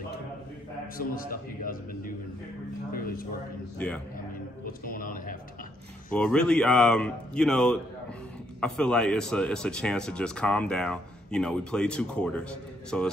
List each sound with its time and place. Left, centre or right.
0.9 s a man's voice: left
3.7 s speech: centre
4.6 s a man's voice: left
6.1 s speech: centre